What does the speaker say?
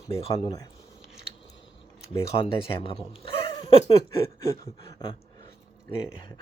เบคอนดูหน่อย เบคอนได้แชมป์ครับผม นี่